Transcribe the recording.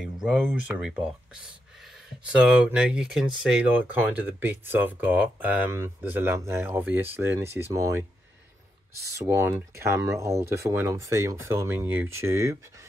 Rosary box. So now you can see like kind of the bits I've got. There's a lamp there obviously, and this is my Swan camera holder for when I'm filming YouTube.